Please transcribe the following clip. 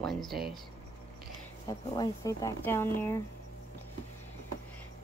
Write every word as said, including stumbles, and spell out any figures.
Wednesdays. I put Wednesday back down there.